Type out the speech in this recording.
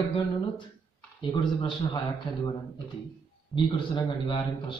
ගන්න වුණොත් ඒ කොටස ප්‍රශ්න 6ක් හැදුවා නම් ඇති. B කොටස නම් අනිවාර්යෙන් ප්‍රශ්න.